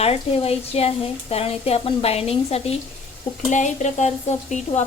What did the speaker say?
ठेवायची आहे, कारण इथे आपण बाइंडिंगसाठी कुठल्याही प्रकारचं पीठ.